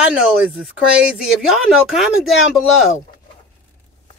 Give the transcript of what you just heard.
I know is it's crazy. If y'all know, comment down below.